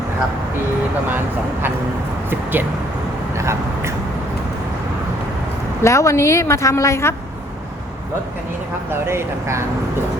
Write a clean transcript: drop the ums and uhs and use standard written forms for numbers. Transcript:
นะครับ ปีประมาณ 2017 นะครับ แล้ววันนี้มาทำอะไรครับ รถคันนี้นะครับเราได้ทำการตรวจ